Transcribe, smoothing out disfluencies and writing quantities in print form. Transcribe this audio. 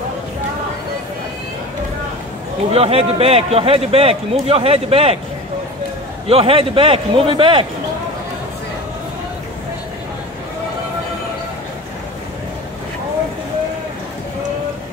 Move your head back, your head back, move your head back. Your head back, move it back.